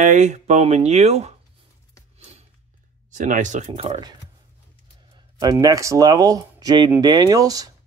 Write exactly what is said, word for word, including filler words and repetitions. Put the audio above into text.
A, Bowman U. It's a nice looking card. A next level, Jayden Daniels.